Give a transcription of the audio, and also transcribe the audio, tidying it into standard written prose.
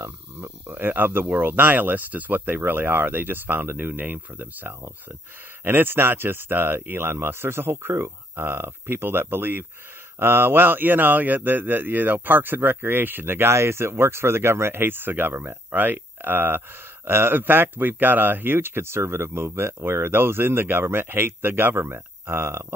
of the world. Nihilist is what they really are. They just found a new name for themselves. And it's not just Elon Musk. There's a whole crew of people that believe, well, you know, Parks and Recreation, the guy that works for the government hates the government, right? In fact, we've got a huge conservative movement where those in the government hate the government. Well,